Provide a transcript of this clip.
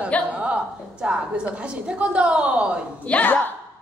야! 자, 그래서 다시 태권도 야!